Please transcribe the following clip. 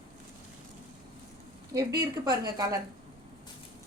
எப்படி இருக்கு பாருங்க கலர்.